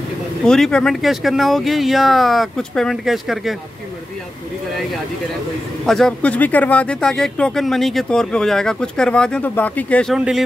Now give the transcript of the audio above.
पूरी payment cash करना होगी या कुछ पेमेंट कैश करके? आपकी मर्जी, आप पूरी कराएंगे आधी कराएं, कोई। अच्छा, कुछ भी करवा दें ताकि एक टोकन मनी के तौर पे हो जाएगा, कुछ करवा दें तो बाकी cash on delivery.